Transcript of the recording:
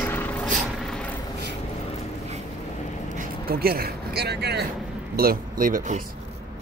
Go get her. Get her, get her. Blue, leave it, please.